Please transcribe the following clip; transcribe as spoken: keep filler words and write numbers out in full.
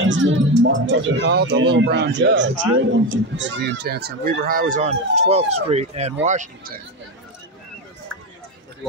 What's it called? The Little Brown Jug was the intense. And Weber High was on twelfth Street and Washington.